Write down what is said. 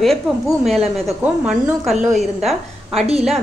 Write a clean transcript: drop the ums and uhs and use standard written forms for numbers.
வேப்பம்பூ மேலே மிதக்கும். மண்ணும் கல்லோ இருந்தால் அடியில்.